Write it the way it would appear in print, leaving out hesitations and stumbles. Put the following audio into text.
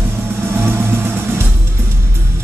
(no speech)